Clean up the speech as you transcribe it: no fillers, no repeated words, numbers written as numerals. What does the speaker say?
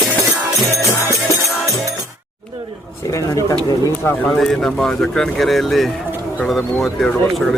ಸೇವೆ ನಡೀತಾ ಇದೆ. ನೀವು ಸಹ ಇಲ್ಲಿ ನಮ್ಮ ಜಕ್ರನಕೆರೆಯಲ್ಲಿ ಕಳೆದ 32 ವರ್ಷಗಳಿಂದ.